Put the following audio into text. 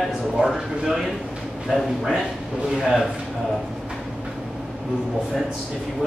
Is a larger pavilion that we rent, but we have movable fence, if you will.